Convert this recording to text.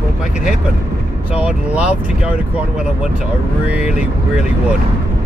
We'll make it happen. So I'd love to go to Cromwell in winter. I really, really would.